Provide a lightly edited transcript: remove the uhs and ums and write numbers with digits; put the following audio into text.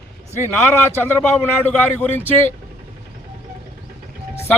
శ్రీ నారా చంద్రబాబు నాయుడు గారి గురించి.